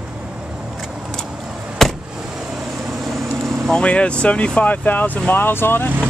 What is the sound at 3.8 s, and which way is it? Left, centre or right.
Speech, left.